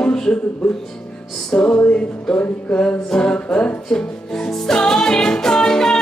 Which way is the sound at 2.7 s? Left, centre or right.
Left.